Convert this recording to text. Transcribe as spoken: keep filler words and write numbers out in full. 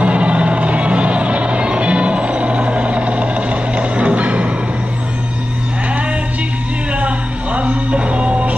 Magic mirror on the wall.